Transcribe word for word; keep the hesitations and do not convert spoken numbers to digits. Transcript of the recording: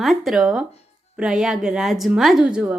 માત્ર પ્રયાગરાજમાં જ ઉજવવામાં.